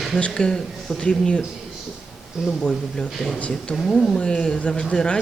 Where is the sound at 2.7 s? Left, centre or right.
Centre.